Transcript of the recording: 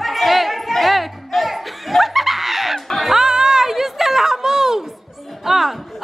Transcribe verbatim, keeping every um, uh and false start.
Hey, hey. Ah, you still her moves. Ah.